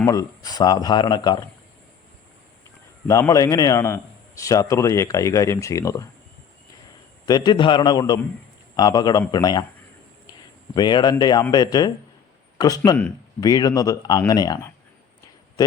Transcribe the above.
നമ്മൾ സാധാരണക്കാർ, നമ്മൾ എങ്ങനെയാണ് ശത്രുതയെ കൈകാര്യം ചെയ്യുന്നത്? തെറ്റിദ്ധാരണ കൊണ്ടും അപകടം പിണയാം. വേടന്റെ അമ്പേറ്റ് കൃഷ്ണൻ വീഴുന്നത് അങ്ങനെയാണ്.